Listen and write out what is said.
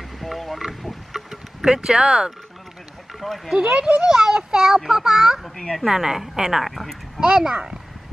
Ball on your foot. Good job. Did you do the AFL, Papa? No, NRL. NRL.